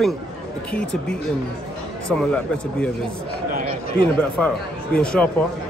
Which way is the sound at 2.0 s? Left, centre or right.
Centre.